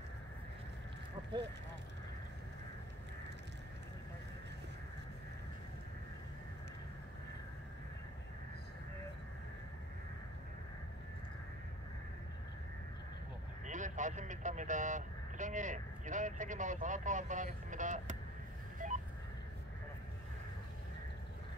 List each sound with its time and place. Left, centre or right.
13.7 s speech: right
18.8 s telephone dialing: right